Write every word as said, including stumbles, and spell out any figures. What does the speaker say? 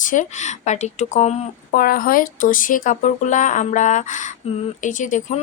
But একটু কম পরা হয়। তো সে কাপড়গুলা আমরা এই যে দেখুন।